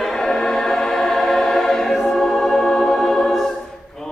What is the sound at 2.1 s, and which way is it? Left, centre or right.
Music, centre.